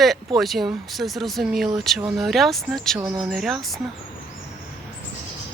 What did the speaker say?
Потім все зрозуміло, чи воно рясне, чи воно не рясне.